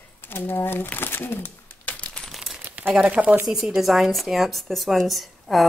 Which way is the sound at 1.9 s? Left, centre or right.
Left.